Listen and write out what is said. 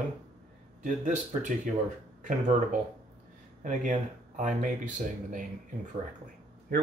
Did this particular convertible. And again, I may be saying the name incorrectly. Here